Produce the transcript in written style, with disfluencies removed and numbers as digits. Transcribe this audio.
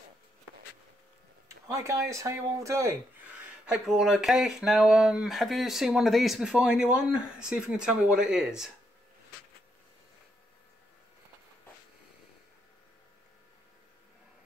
Hi guys, how you all doing? Hope you're all okay. Now, have you seen one of these before, anyone? See if you can tell me what it is.